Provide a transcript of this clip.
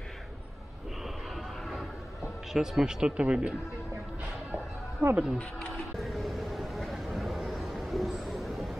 Сейчас мы что-то выберем. А, блин.